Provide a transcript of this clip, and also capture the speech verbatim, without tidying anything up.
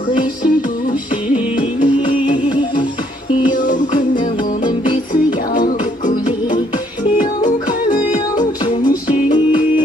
灰心不失意，有困难我们彼此要鼓励，有快乐要珍惜。